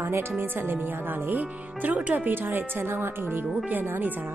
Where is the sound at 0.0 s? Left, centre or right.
Right.